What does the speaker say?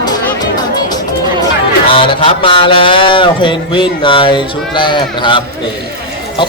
นะครับมาแล้วเพนกวินในชุดแรกนะครับนี่เขา